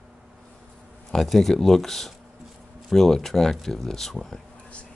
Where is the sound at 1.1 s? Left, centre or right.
Centre.